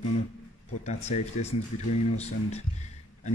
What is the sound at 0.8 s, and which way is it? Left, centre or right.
Speech, centre.